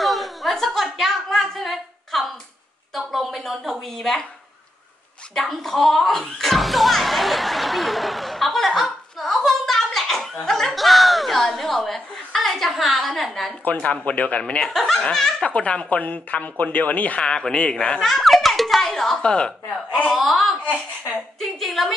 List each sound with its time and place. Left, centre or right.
0.0 s a sound: centre
2.9 s a woman's voice: centre
5.3 s speech: centre
13.7 s speech: left
14.7 s a woman's voice: centre
15.4 s speech: left
17.2 s a child's voice: centre
19.2 s a child's voice: centre
20.1 s a woman's voice: centre